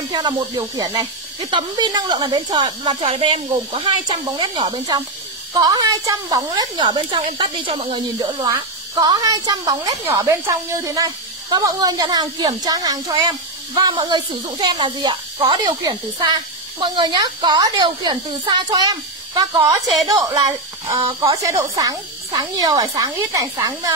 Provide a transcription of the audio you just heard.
Theo là một điều khiển này. Cái tấm pin năng lượng này bên trời mặt trời bên em gồm có 200 bóng led nhỏ bên trong. Có 200 bóng led nhỏ bên trong, em tắt đi cho mọi người nhìn đỡ lóa. Có 200 bóng led nhỏ bên trong như thế này. Và mọi người nhận hàng kiểm tra hàng cho em. Và mọi người sử dụng cho em là gì ạ? Có điều khiển từ xa. Mọi người nhá, có điều khiển từ xa cho em. Và có chế độ là có chế độ sáng, sáng nhiều này, sáng ít này, sáng.